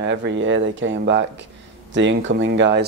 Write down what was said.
Every year they came back, the incoming guys.